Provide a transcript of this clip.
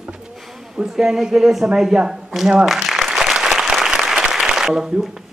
कुछ कहने के लिए समय दिया। धन्यवाद। All of you.